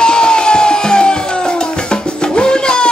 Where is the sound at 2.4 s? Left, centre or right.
Left.